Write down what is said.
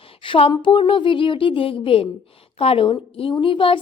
সম্পূর্ণ ভিডিওটি দেখবেন, কারণ ইউনিভার্স।